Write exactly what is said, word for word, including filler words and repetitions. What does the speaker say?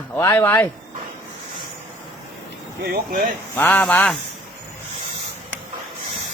ไว้ไว้ ช่วยยกเลย มามา